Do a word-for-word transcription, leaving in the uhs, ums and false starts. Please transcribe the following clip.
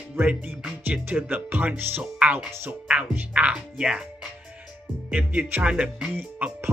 Ready, beat you to the punch, so out, so ouch, ah, yeah. If you're trying to be a